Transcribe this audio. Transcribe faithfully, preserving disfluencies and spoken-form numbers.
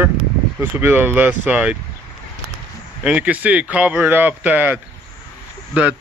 This will be the left side. And you can see it covered up that that.